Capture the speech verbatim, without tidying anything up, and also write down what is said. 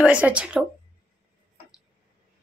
વૈસે છઠ્ઠો.